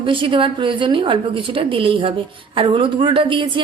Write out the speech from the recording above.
বেশি দেওয়ার প্রয়োজন নেই, অল্প কিছুটা দিলেই হবে। আর হলুদ গুঁড়োটা দিয়েছি।